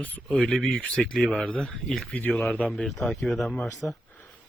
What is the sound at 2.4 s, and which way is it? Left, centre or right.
Speech, left.